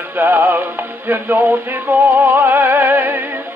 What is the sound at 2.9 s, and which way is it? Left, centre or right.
Music, right.